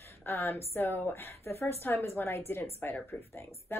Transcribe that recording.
So the first time was when I didn't spider-proof things. Then